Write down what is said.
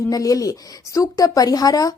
ಹಿನ್ನೆಲೆಯಲ್ಲಿ ಸೂಕ್ತ ಪರಿಹಾರ.